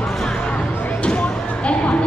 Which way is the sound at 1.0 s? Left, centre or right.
Left.